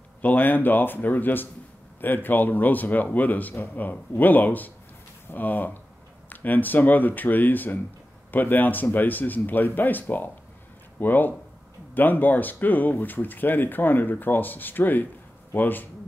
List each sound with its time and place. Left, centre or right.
0.2 s speech: left